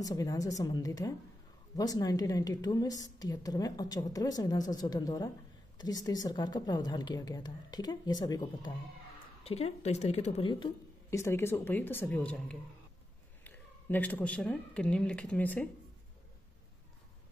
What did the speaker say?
संविधान से संबंधित है। वर्ष 1992 में 73वें और 74वें संविधान संशोधन द्वारा त्रिस्तरीय सरकार का प्रावधान किया गया था। ठीक है, ये सभी को पता है। ठीक है, तो इस तरीके से उपर्युक्त सभी हो जाएंगे। नेक्स्ट क्वेश्चन है कि निम्नलिखित में से।